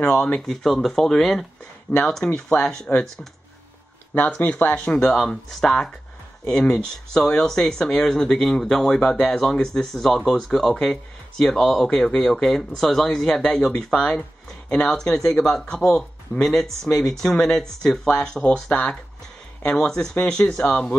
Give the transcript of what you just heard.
And it'll automatically fill the folder in. Now it's gonna be flashing the stock image. So it'll say some errors in the beginning, but don't worry about that. As long as this is all goes good, okay. So you have all okay, okay, okay. So as long as you have that, you'll be fine. And now it's gonna take about a couple minutes, maybe 2 minutes, to flash the whole stock. And once this finishes,